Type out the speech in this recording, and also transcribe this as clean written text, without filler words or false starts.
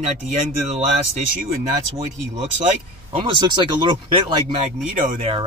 At the end of the last issue, and that's what he looks like. Almost looks like a little bit like Magneto there,